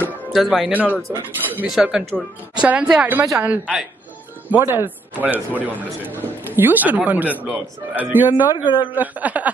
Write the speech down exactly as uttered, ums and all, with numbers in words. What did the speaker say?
There's wine and all also. We shall control. Sharan, say hi to my channel. Hi. What else? What else? What do you want me to say? You should I'm not good at vlogs. As you You're not good at vlogs.